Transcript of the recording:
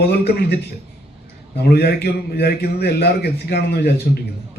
ബോധവൽക്കരണം എടുത്തിട്ടില്ല. നമ്മൾ വിചാരിക്കുന്നത് എല്ലാവർക്കും എത്തിക്കാണെന്ന് വിചാരിച്ചുകൊണ്ടിരിക്കുന്നത്.